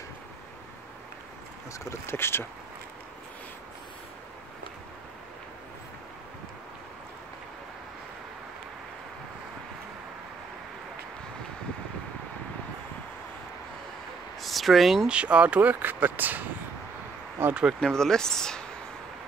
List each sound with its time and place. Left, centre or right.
1.7 s speech: left
14.4 s a sound: centre
15.0 s speech: centre; by 17.5 s right
17.7 s speech: centre